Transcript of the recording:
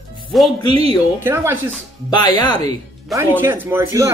Voglio Can I watch this? Ballare. By any chance, Mark, you don't